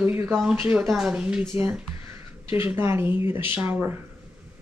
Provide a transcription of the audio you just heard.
有浴缸，只有大的淋浴间，这是大淋浴的 shower。